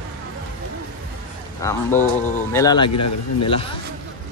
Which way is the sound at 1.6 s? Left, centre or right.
Centre.